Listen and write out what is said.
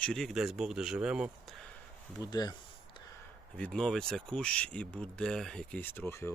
Рік, десь Бог доживемо, буде відновиться кущ і буде якийсь трохи.